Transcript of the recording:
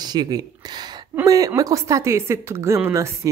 Cheri. Mwen konstate se tout granmoun ansyen.